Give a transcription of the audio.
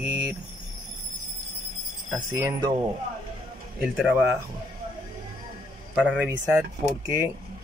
Haciendo el trabajo para revisar por qué.